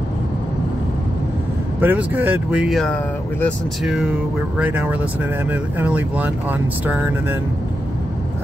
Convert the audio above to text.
But it was good. We listened to, right now we're listening to Emily Blunt on Stern, and then